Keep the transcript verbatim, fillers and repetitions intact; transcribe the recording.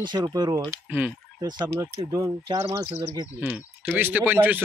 तीनशे रुपये रोज. हम्म. तर समजा ते दोन चार माणसं जर घेतली हम्म. तर वीस ते पंचवीस.